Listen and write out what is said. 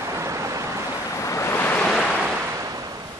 (no speech)